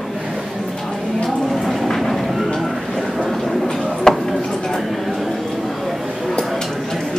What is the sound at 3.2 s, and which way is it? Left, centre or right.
Train, centre.